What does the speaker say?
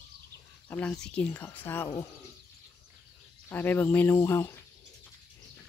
กำลังสิกินข้าวเช้า ไปเบิ่งเมนูเฮา